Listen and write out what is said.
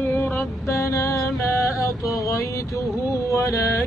ربنا ما أطغيته.